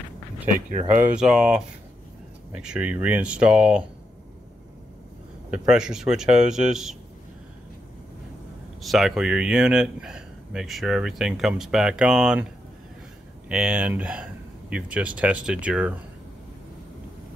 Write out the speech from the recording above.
Take your hose off, make sure you reinstall the pressure switch hoses, cycle your unit, make sure everything comes back on, and you've just tested your